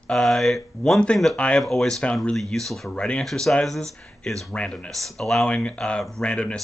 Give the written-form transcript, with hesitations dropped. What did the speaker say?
One thing that I have always found really useful for writing exercises is randomness, allowing randomness.